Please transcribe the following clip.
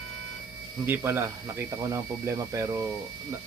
Hindi pala, nakita ko na ang problema pero.